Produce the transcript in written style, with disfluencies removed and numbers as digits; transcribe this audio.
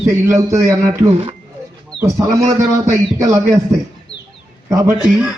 ఇల్లు అవుతుంది అన్నట్లు ఒక స్థలం ఉన్న తర్వాత ఇటుకలు అవేస్తాయి. కాబట్టి.